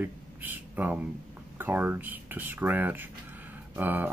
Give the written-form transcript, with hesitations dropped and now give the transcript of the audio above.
cards to scratch.